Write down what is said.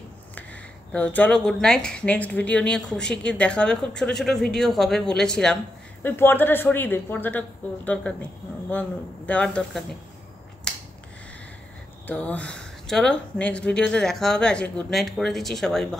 তো চলো, good night. Next video নিয়ে খুব শিগগির দেখা হবে। খুব ছোটো ছোটো ভিডিও হবে বলেছিলাম। ওই পর্দাটা সরিয়ে দে, পর্দাটা দরকার নেই, দেওয়ার দরকার নেই। তো চলো, নেক্সট ভিডিওতে দেখা হবে। আজকে গুড নাইট করে দিচ্ছি সবাই।